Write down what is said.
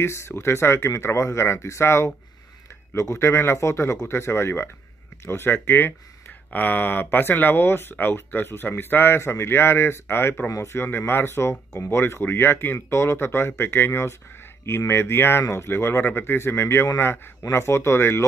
Usted sabe que mi trabajo es garantizado. Lo que usted ve en la foto es lo que usted se va a llevar. O sea que pasen la voz a sus amistades, familiares. Hay promoción de marzo con Boris Kuryakyn. Todos los tatuajes pequeños y medianos. Les vuelvo a repetir, si me envían una foto de